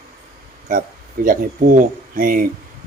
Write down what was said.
ครับ ก็อยากให้ปู่ให้